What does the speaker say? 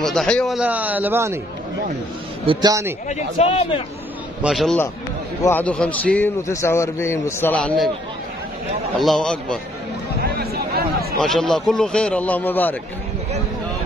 ضحية ولا لباني؟ والثاني؟ ما شاء الله 51 و49 بالصلاة على النبي. الله أكبر، ما شاء الله كله خير، اللهم بارك.